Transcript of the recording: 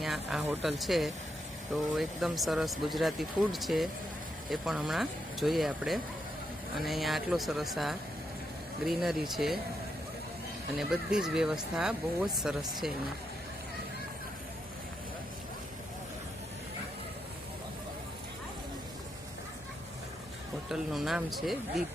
અહીંયા આ હોટલ છે, તો એકદમ સરસ ગુજરાતી ફૂડ છે, એ પણ હમણાં જોઈએ આપણે. અને અહીંયા આટલો સરસ આ ગ્રીનરી છે અને બધી જ વ્યવસ્થા બહુ જ સરસ છે અહીંયા. હોટલનું નામ છે દીપ.